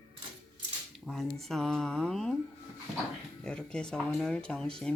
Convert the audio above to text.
완성. 이렇게 해서 오늘 점심.